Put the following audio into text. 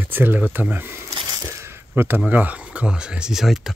Et selle võtame ka kaasa ja siis aitab.